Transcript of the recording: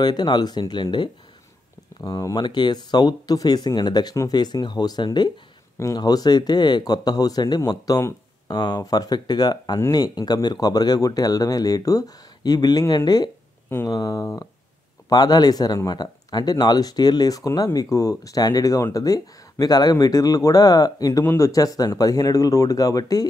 అయితే 4 సెంట్లు అండి. మనకి సౌత్ ఫేసింగ్ అండి, దక్షిణం ఫేసింగ్ హౌస్ అండి. హౌస్ అయితే కొత్త హౌస్ అండి. మొత్తం పర్ఫెక్ట్గా అన్నీ, ఇంకా మీరు కొబ్బరికాయ కొట్టి వెళ్ళడమే లేటు. ఈ బిల్డింగ్ అండి పాదాలు వేసారనమాట. అంటే 4 స్టేర్లు వేసుకున్నా మీకు స్టాండర్డ్గా ఉంటుంది. మీకు అలాగే మెటీరియల్ కూడా ఇంటి ముందు వచ్చేస్తుందండి. 15 అడుగుల రోడ్డు కాబట్టి.